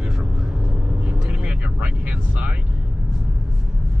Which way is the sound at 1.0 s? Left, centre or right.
Right.